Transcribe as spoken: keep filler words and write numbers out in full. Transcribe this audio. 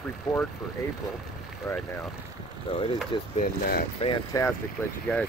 Report for April right now. So it has just been uh, fantastic. Let you guys